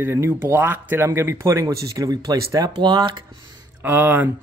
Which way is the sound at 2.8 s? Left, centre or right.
Right.